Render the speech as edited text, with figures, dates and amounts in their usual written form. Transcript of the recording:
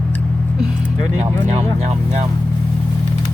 โยนอีกโยนอีก ยำยำยำ.